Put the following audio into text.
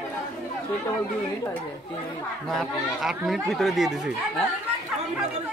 কেবল 2 minute হয়েছে, 3 minute. না, 8 minute ভিতরে দিয়ে দিছি। হ্যাঁ।